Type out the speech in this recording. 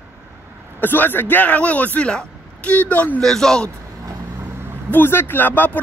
Soki guerre yango ekosila, qui donne les ordres? Vous êtes là-bas pour.